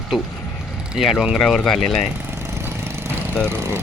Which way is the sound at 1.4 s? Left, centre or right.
Centre.